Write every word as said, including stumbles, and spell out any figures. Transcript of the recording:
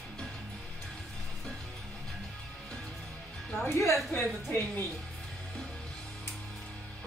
Now you have to entertain me.